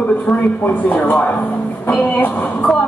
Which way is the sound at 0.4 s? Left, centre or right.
Left.